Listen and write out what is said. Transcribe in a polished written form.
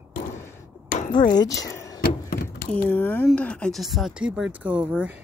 Bridge, and I just saw two birds go over.